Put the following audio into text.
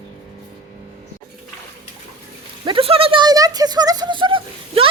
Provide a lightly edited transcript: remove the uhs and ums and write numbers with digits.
বেটু সরো, জল যাচ্ছে, সরো সরো সরো, জল।